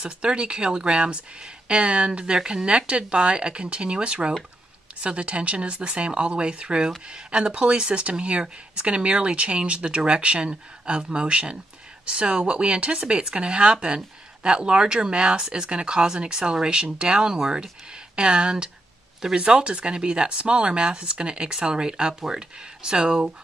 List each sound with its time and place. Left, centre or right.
0.0 s speech: centre